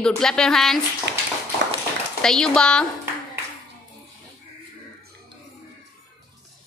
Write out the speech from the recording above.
Good. Clap your hands. Tayyuba.